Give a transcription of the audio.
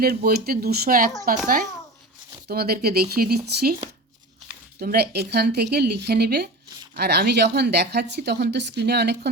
বইতে 201 পাতায় তোমাদেরকে দেখিয়ে দিচ্ছি, তোমরা এখান থেকে লিখে নেবে। আর আমি যখন দেখাচ্ছি তখন তো স্ক্রিনে অনেকক্ষণ।